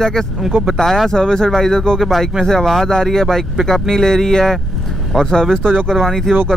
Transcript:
जाके उनको बताया सर्विस एडवाइज़र को कि बाइक में से आवाज़ आ रही है, बाइक पिकअप नहीं ले रही है, और सर्विस तो जो करवानी थी वो।